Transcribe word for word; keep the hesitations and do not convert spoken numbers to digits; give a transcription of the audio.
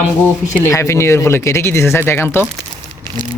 আমগো officially happy new year বলে এটা কি দিছে স্যার, দেখান তো।